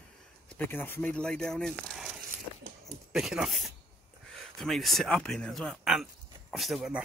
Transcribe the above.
It's big enough for me to lay down in. Big enough for me to sit up in as well. And I've still got enough.